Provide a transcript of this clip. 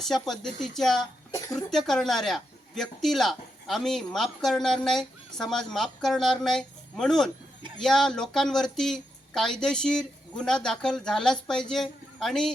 अशा पद्धतीच्या कृत्य करणाऱ्या व्यक्तीला आम्ही माफ करणार नाही, समाज माफ करणार नाही. म्हणून या लोकांवरती कायदेशीर गुन्हा दाखल झालाच पाहिजे आणि.